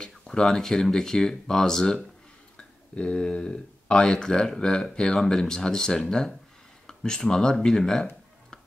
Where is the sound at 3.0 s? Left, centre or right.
Centre.